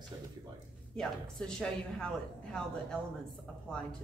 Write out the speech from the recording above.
Step if you'd like. Yeah, so show you how the elements apply to.